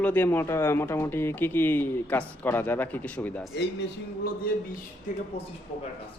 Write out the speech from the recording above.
দিয়ে মোটামুটি কি কি কাজ করা যায় বা কি কি সুবিধা আছে? এই মেশিনগুলো দিয়ে 20 থেকে 25 প্রকার কাজ।